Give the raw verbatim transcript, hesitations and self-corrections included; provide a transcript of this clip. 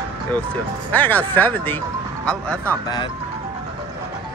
It was too. I got seventy. I, that's not bad.